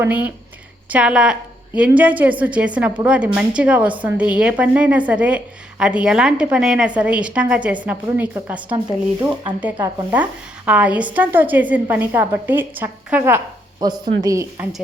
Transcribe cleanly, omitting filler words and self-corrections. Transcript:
చాలా ఎంజాయ్ చేస్తూ చేసినప్పుడు అది మంచిగా వస్తుంది. ఏ పనైనా సరే, అది ఎలాంటి పనైనా సరే ఇష్టంగా చేసినప్పుడు నీకు కష్టం తెలియదు. అంతేకాకుండా ఆ ఇష్టంతో చేసిన పని కాబట్టి చక్కగా వస్తుంది అని.